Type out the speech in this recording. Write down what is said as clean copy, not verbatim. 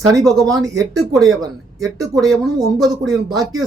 சனி பகவான் 8 குடையவன், 8 குடையவனும் 9 குடையவன் பாக்கிய